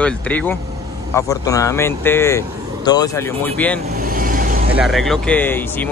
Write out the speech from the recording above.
Del trigo. Afortunadamente todo salió muy bien. El arreglo que hicimos.